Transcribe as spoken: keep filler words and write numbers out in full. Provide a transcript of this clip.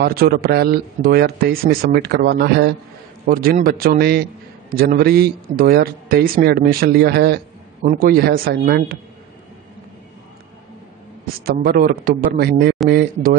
मार्च और अप्रैल दो हज़ार तेईस में सबमिट करवाना है। और जिन बच्चों ने जनवरी दो हज़ार तेईस में एडमिशन लिया है उनको यह असाइनमेंट सितंबर और अक्टूबर महीने में दो।